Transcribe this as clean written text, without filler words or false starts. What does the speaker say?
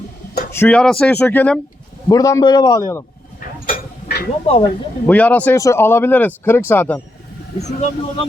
Şu yarasayı sökelim. Buradan böyle bağlayalım. Şuradan bağlayacağız. Bu yarasayı alabiliriz. Kırık zaten. Şuradan bir oradan.